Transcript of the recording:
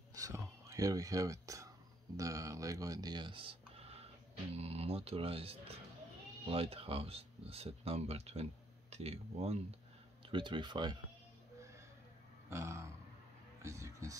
So here we have it, the LEGO Ideas motorized lighthouse, the set number 21335. As you can